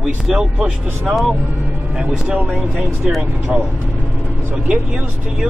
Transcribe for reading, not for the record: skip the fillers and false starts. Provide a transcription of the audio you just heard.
We still push the snow and we still maintain steering control. So get used to